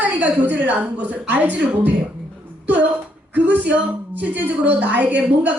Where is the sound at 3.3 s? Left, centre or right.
Right.